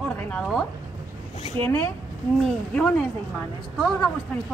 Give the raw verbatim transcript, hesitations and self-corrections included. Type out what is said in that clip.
Ordenador tiene millones de imanes. Toda vuestra información.